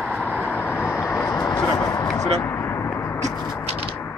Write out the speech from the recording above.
Sit down, sit down.